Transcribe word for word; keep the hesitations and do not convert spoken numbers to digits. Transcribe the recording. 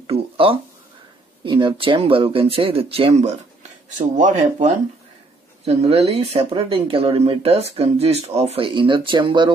To a inner chamber, you can say the chamber. So what happened? Generally, separating calorimeters consist of a inner chamber.